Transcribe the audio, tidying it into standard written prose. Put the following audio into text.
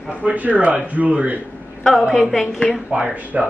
I put your jewelry. Oh, okay, thank you. By your stuff.